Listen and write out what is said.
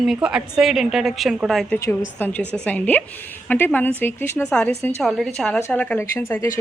మీకు అటు side introduction కూడా అయితే చూపిస్తాను, చూసేసేయండి. అంటే మనం శ్రీకృష్ణ సారీస్ నుంచి ఆల్రెడీ చాలా చాలా కలెక్షన్స్ అయితే.